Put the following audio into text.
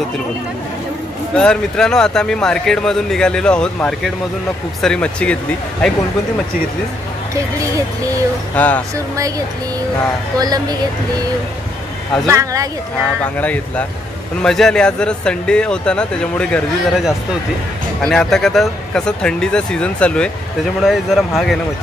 होतील बोलतो. तर मित्रांनो, आता मी मार्केटमधून निघालेलो आहोत. मार्केटमधून ना खूप सारी मच्छी घेतली. आई, कोणकोणती मच्छी घेतलीस? खेकडी घेतली, सुरमई घेतली, कोलंबी घेतली, अजून? बांगडा घेतला. हा, बांगडा घेतला. पण मजा आली. आज जरा संडे होता ना, त्याच्यामुळे गर्दी जरा जास्त होती. आणि आता कसं थंडीचा सीझन चालू आहे, त्याच्यामुळे जरा महाग आहे ना मच्छी.